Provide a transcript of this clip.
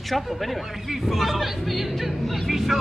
Chop up anyway. If he feels